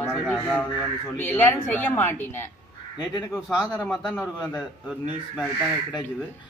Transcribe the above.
அதாவது வந்து சொல்லி எல்லாரும் செய்ய மாட்டேன். நேற்று எனக்கு ஒரு சாதாரணமாக தான் ஒரு அந்த ஒரு நியூஸ் மாதிரி தான் கிடைச்சிது.